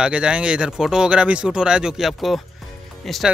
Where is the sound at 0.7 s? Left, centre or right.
Centre.